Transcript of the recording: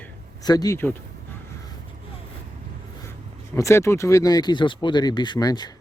Садіть от. Оце тут видно якісь господарі більш-менш.